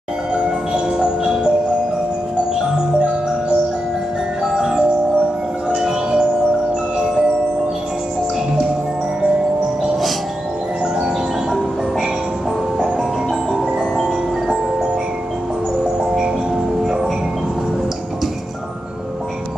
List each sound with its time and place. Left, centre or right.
0.3 s marimba: centre
4.6 s music: centre
12.7 s music: centre
16.0 s music: centre